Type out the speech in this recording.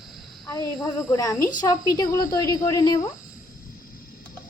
আর এইভাবে করে আমি সব পিঠেগুলো তৈরি করে নেব।